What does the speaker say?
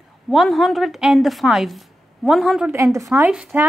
105، 105.